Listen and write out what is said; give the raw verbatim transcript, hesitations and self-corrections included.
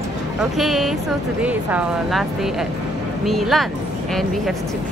Okay, so today is our last day at Milan and we have to